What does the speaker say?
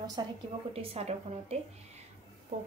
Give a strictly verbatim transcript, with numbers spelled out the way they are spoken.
গামোচা থাকিব গোটেই চাদৰখনতে।